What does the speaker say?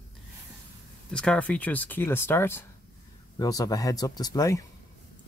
This car features keyless start. We also have a heads-up display.